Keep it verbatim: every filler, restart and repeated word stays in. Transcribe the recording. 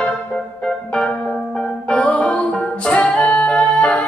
Oh, try.